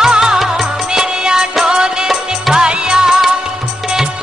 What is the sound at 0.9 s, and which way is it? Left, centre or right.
Music, right.